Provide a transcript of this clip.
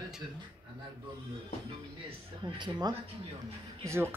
هانتوما. جيو.